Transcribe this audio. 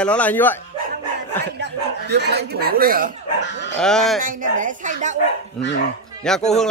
Nó là như vậy. Tiếp lãnh thổ đấy hả? Đấy. Này là để xay đậu. Ừ. Nhà cô Hương.